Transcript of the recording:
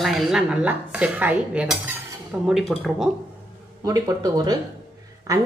எல்லாம் நல்லா செட் ஆகி வேகட்டும். இப்போ மூடி போட்டுருவோம். மூடி போட்டு ஒரு 5